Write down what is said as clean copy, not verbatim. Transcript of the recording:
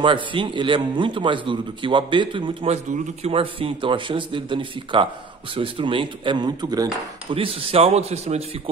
O marfim, ele é muito mais duro do que o abeto e muito mais duro do que o marfim, então a chance dele danificar o seu instrumento é muito grande. Por isso, se a alma do seu instrumento ficou